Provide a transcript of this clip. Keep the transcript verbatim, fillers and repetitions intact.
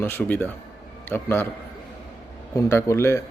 সুবিধা, আপনার কোনটা করলে।